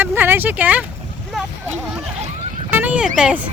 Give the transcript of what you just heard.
घालायची कॅप नाही येत आहेस.